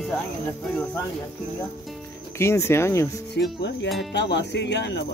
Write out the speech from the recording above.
15 años le estoy usando aquí ya. 15 años. Sí, pues ya estaba así ya en la.